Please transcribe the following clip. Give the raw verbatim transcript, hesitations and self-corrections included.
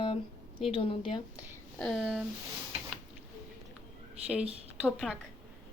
Neydi onun adı ya? Ee, şey toprak.